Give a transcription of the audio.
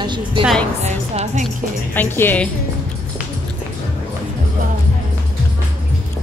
Thanks. Thank you. Thank you.